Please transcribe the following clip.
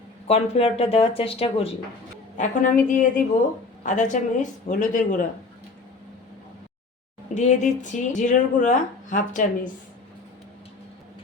কর্নফ্লাওয়ারটা দেওয়ার চেষ্টা করি। এখন আমি দিয়ে দিব আধা চামচ হলুদের গুঁড়া, দিয়ে দিচ্ছি জিরের গুঁড়া হাফ চামচ।